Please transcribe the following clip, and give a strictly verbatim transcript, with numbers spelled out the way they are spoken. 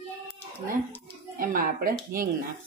ને એમાં આપણે હિંગ નાખશું.